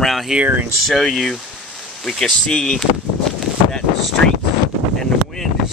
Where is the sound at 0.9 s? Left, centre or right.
Centre.